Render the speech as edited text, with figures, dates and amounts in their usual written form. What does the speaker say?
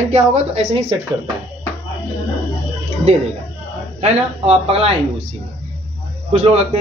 क्या होगा तो ऐसे ही सेट करता है, दे देगा, है ना। और आप पगलाएंगे उसी में। कुछ लोग लगते हैं।